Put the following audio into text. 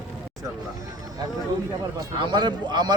ইনশাল্লাহ। আমার।